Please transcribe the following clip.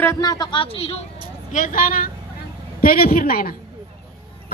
ንብረትና ተቓፂሉ፣ ገዛና ተደፊርና ኢና።